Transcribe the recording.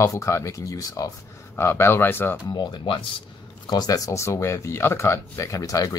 Powerful card making use of Battleraizer more than once. Of course, that's also where the other card that can retire